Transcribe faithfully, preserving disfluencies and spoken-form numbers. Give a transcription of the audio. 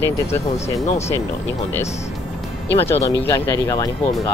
電鉄本線の線路にほんです。今ちょうど右側左側にホームが。